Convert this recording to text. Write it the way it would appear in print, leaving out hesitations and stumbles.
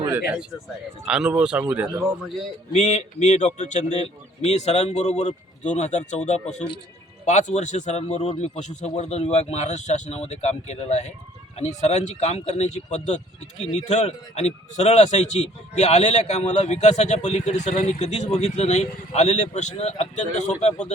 द्या. अनुभव सांगू द्या. अनुभव म्हणजे मी डॉक्टर चंदेल. मी सरांबरोबर 2014पासून 5 वर्ष सरांबरोबर मी पशुसंवर्धन विभाग, महाराष्ट्र शासनामध्ये काम केलेलं आहे आणि सरांची काम करण्याची पद्धत इतकी निथळ आणि सरळ असायची की आलेल्या कामाला विकासाच्या पलीकडे सरांनी कधीच बघितलं नाही. आलेले प्रश्न अत्यंत सोप्या पद्धतीने.